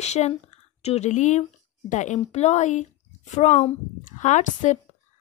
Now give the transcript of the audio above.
To relieve the employee from hardship.